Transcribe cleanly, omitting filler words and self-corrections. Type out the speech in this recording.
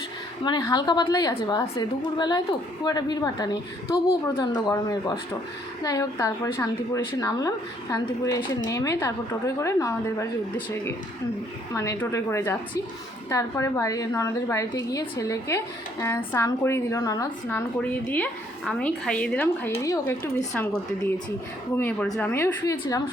মানে হালকা পাতলাই আছে বাসে, দুপুরবেলায় তো খুব একটা ভিড়ভাট্টা নেই, তবুও প্রচণ্ড গরমের কষ্ট। যাই হোক, তারপরে শান্তিপুর এসে নামলাম। শান্তিপুরে এসে নেমে তারপর টোটোয় করে ননদের বাড়ির উদ্দেশ্যে গিয়ে মানে টোটোয় করে যাচ্ছি। তারপরে ননদের বাড়িতে গিয়ে ছেলেকে স্নান করিয়ে দিল ননদ। স্নান করিয়ে দিয়ে আমি খাইয়ে দিলাম, খাইয়ে দিয়ে ওকে একটু বিশ্রাম করতে দিয়েছি, ঘুমিয়ে পড়েছিল। আমিও শুয়েছিলাম।